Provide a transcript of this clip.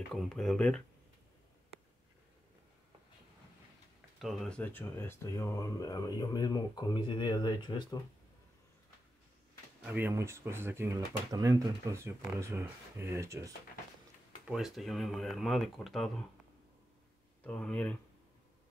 Como pueden ver, todo es hecho esto. Yo mismo con mis ideas he hecho esto. Había muchas cosas aquí en el apartamento, entonces yo por eso he hecho eso. Puesto yo mismo he armado y cortado todo, miren.